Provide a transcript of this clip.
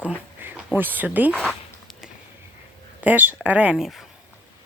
Ось сюди теж ремів.